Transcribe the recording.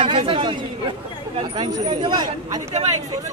Aditya भाई.